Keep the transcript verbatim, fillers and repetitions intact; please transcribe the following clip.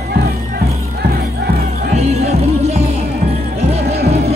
Ahí está Trucha.